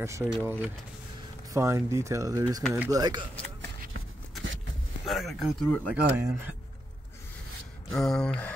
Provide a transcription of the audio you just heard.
I'll show you all the fine details. They're just gonna be like, they're not gonna go through it like I am.